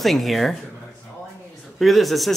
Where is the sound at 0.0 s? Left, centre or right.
Centre.